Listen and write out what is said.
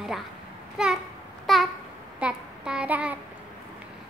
Rat, tat, tat, tat, tat.